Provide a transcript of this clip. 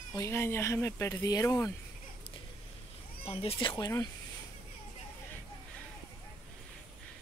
Oigan, ya se me perdieron. ¿Dónde se fueron?